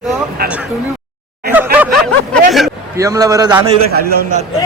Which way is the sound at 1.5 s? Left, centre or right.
Centre.